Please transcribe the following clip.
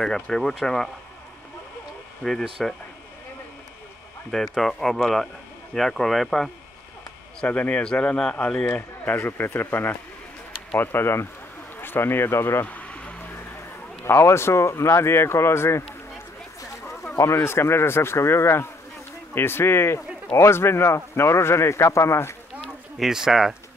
Da ga privučemo, vidi se da je to obala jako lepa. Sada nije zelena, ali je, kažu, pretrpana otpadom, što nije dobro. A ovo su mladi ekolozi, Omladinska mreža Srpskog juga i svi ozbiljno naoružani kapama i sa